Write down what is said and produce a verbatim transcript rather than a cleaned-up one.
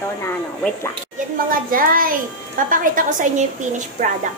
Na ano, wait lang. Yan mga jay. Papakita ko sa inyo yung finished product.